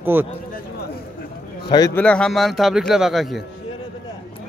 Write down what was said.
O't. Hayit bilan hammani tabriklab aka.